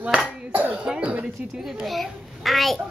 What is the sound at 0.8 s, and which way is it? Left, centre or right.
Cough, right.